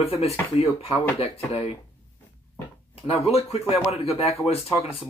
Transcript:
With the Miss Cleo Powerdeck today. Now, really quickly, I wanted to go back. I was talking to some